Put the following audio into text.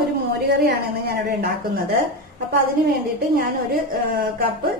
ഒരു മോരുകറിയാണ് ഇന്ന് ഞാനിവിടെ ഉണ്ടാക്കുന്നത്. അപ്പൊ അതിന് വേണ്ടിയിട്ട് ഞാൻ ഒരു കപ്പ്